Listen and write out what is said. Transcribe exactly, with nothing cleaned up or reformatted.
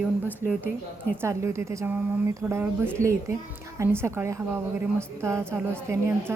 येऊन बसले होते, हे चालले होते, त्याच्यामुळे मग मी थोडा वेळ बसले इथे. आणि सकाळी हवा वगैरे मस्त चालू असते आणि यांचा.